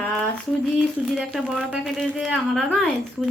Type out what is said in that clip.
সুজির একটা বড় প্যাকেট এনেছে। আমরা নয়।